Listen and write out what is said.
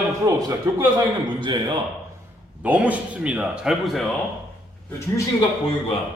한번 풀어봅시다. 교과서에 있는 문제예요. 너무 쉽습니다. 잘 보세요. 중심각 보는 거야.